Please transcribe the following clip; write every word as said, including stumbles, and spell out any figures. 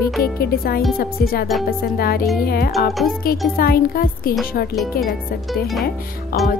Cake की design सबसे ज़्यादा पसंद आ रही है आप उस केक डिज़ाइन का स्क्रीनशॉट लेके रख सकते हैं और।